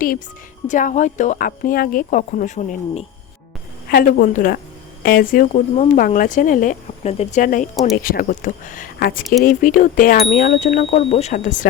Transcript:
Tips যা হয়তো আপনি আগে কখনো শোনেননি। হ্যালো বন্ধুরা, as you good mom Bangla চ্যানেলে আপনাদের জানাই অনেক স্বাগত। আজকের এই ভিডিওতে আমি আলোচনা করব সাদা।